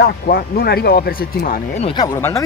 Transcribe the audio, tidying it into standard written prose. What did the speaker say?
L'acqua non arrivava per settimane e noi, cavolo, ma il